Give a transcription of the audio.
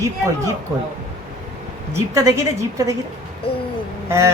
Zip কই, zip কই, জিপটা দেখি রে, জিপটা দেখি রে। হ্যাঁ।